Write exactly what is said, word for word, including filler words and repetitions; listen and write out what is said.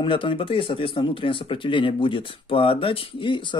Аккумуляторной батареи, соответственно, внутреннее сопротивление будет падать и,